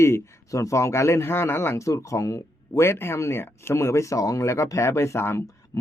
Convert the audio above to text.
ส่วนฟอร์มการเล่น 5 นัดหลังสุดของเวสต์แฮมเนี่ยเสมอไป 2 แล้วก็แพ้ไป 3